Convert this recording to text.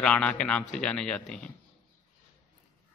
राणा के नाम से जाने जाते हैं।